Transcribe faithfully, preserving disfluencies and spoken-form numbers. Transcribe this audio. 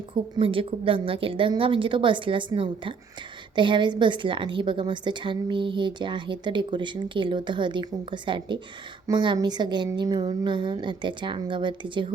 खूप म्हणजे खूप दंगा केला. दंगा म्हणजे तो बसलाच नव्हता, तर ह्यावेळेस बसला. आणि हे बघा, मस्त छान मी हे जे आहे तर डेकोरेशन केलं होतं हळदी कुंकूसाठी. मग आम्ही सगळ्यांनी मिळून त्याच्या अंगावरती जे.